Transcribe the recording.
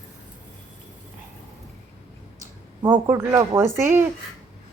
మూకుడులో పోసి.